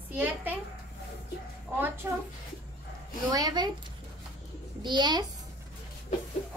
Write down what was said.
7, 8, 9, 10.